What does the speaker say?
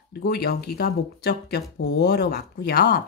그리고 여기가 목적격 보어로 왔고요.